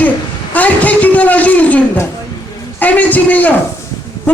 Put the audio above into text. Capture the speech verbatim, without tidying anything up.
Erkek ideoloji yüzünden. Emicimi yok.